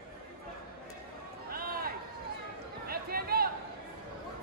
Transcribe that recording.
Nice. Left hand up.